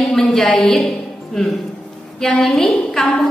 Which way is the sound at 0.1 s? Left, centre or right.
Centre.